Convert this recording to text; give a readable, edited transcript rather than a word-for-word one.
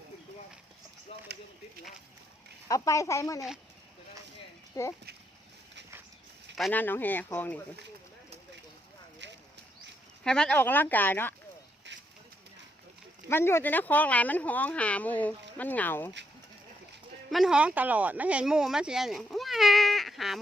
เอาไปใส่มื้อนี้ เจ๊ ไปนั่นน้องแห่คลองนี่สิ ให้มันออกกำลังกายเนาะ มันอยู่แต่ในคอกหลาย มันฮ้องหาหมู่ มันเหงา มันฮ้องตลอด มันเห็นหมู่มันสิว้า หา